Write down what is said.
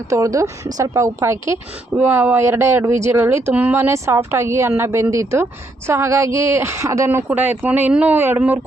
ತೊಳೆದು ಸ್ವಲ್ಪ ಉಪ್ಪು ಹಾಕಿ ಎರಡೇ ಎರಡು ವಿಜಿಲಲ್ಲಿ ತುಂಬಾ ಸಾಫ್ಟಾಗಿ ಅನ್ನ ಬೆಂದಿತ್ತು. ಸೊ ಹಾಗಾಗಿ ಅದನ್ನು ಕೂಡ ಎತ್ಕೊಂಡು ಇನ್ನೂ 2-3.